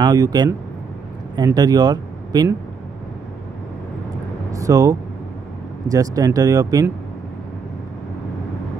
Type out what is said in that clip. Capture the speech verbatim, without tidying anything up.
Now you can enter your pin. So just enter your pin.